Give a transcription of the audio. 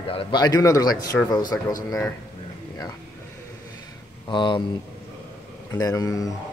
Got it. But I do know there's like servos that goes in there. Yeah. And then.